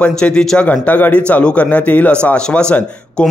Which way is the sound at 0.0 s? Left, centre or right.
Centre.